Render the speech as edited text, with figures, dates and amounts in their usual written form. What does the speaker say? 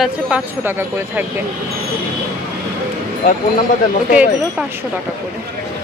আছে 500 টাকা করে থাকবে। আর কোন নাম্বার দেন? ওকে, এগুলো 500 টাকা করে।